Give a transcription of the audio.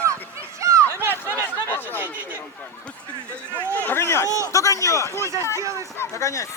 На мяч, на мяч, на мяч, иди, иди, иди. Догоняй! Догоняй! Кузя, сделай! Догоняй!